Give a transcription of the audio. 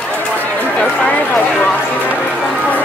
I'm so sorry if I blocked you guys at some point.